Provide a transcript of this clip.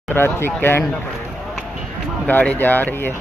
Karachi cantt गाड़ी जा रही है।